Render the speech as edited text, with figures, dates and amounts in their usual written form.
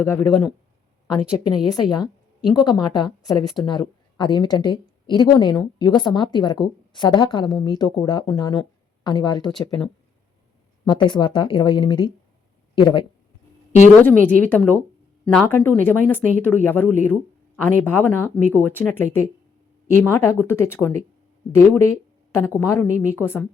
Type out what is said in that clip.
విడువను అని చెప్పిన యేసయ్య ఇంకొక మాట సెలవిస్తున్నారు. అదేమిటంటే, ఇదిగో నేను యుగ సమాప్తి వరకు సదాకాలము మీతో కూడా ఉన్నాను అని వారితో చెప్పెను. మత్తయి సువార్త 28:20. ఈరోజు మీ జీవితంలో నాకంటూ నిజమైన స్నేహితుడు ఎవరూ లేరు అనే భావన మీకు వచ్చినట్లయితే ఈ మాట గుర్తు తెచ్చుకోండి. దేవుడే తన కుమారుణ్ణి మీకోసం.